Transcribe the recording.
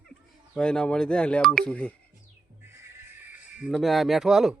ભાઈ ના મળી ત્યાં લેબુ સુધી. તમે આ મેઠું હાલો.